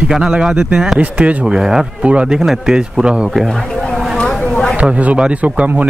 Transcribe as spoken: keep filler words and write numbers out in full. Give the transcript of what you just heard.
ठिकाना लगा देते हैं। इस तेज हो गया यार पूरा, देखना तेज पूरा हो गया। थोड़ा सा बारिश को कम होने।